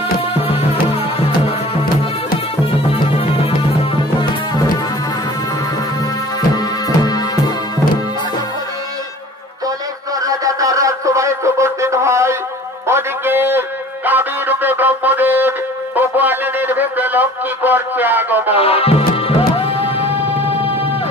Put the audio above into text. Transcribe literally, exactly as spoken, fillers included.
জলেশ্বর রাজা তার রাজসভায় উপস্থিত হয়। ওদিকে কাবি রূপে ব্রহ্মদেব ও গোয়ালিনীর ভেসে লক্ষ্মী করছে আগমন।